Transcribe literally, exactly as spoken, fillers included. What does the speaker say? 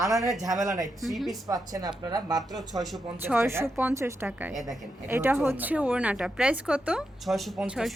বানানোর ঝামেলা নাই, থ্রি পিস পাচ্ছেন আপনারা মাত্র ছয়শো পঞ্চাশ। ছয়শো পঞ্চাশ টাকায়। এ দেখেন, এটা হচ্ছে ওড়নাটা। প্রাইস কত? ছয়শো পঞ্চাশ।